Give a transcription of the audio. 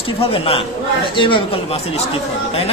স্টিফ হবে না, এটা এইভাবে করলে মাসেল স্টিফ হবে, তাই না?